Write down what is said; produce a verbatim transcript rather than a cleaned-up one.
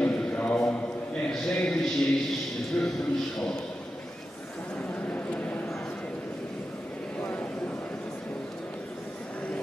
De vrouwen en gezegend is Jezus, de vrucht van uw schoot.